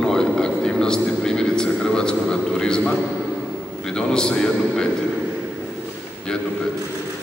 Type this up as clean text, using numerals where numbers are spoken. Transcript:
Aktivnosti primjerice hrvatskoga turizma pridonose jednu petinu. Jednu petinu.